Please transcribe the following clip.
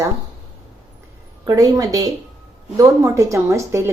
कढईमध्ये 2 मोठे चम्मच तेल.